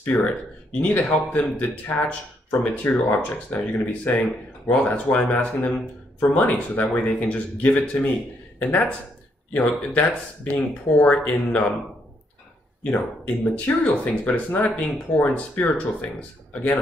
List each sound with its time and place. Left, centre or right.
0.0 s speech: left
12.8 s speech: centre